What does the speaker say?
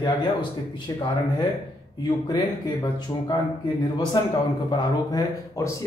किया गया, उसके पीछे कारण है यूक्रेन के बच्चों का के निर्वसन का उनके ऊपर आरोप है और इसी।